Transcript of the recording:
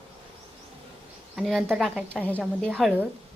आणि नंतर टाकायचं आहे ह्याच्यामध्ये हळद.